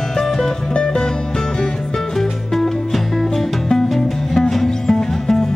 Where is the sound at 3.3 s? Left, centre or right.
Centre.